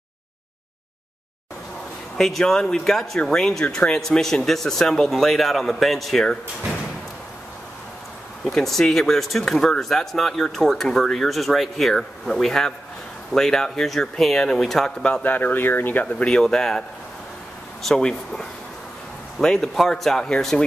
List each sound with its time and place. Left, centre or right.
2.1 s speech: centre
8.5 s speech: centre
15.2 s speech: left; by 16.8 s centre
17.8 s speech: centre